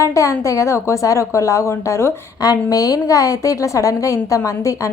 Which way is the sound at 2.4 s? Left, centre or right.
Left.